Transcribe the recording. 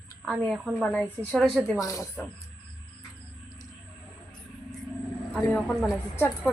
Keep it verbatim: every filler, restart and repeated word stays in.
আমি এখন বানাইছি সরস্বতী মার কসম। আমি এখন বানাইছি চটপট।